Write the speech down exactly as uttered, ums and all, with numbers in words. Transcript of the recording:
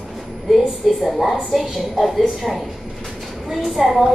This is the last station of this train. Please have all.